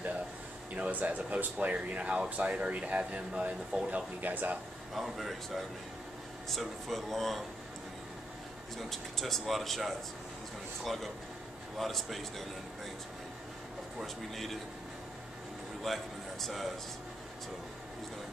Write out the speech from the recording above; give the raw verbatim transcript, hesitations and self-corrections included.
Uh, you know, as, as a post player, you know, how excited are you to have him uh, in the fold helping you guys out? I'm very excited. I mean, seven foot long. I mean, he's going to contest a lot of shots. He's going to clog up a lot of space down there in the paint. I mean, of course, we need it. You know, we're lacking in that size, so he's going to.